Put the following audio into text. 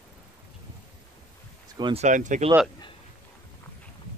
Let's go inside and take a look.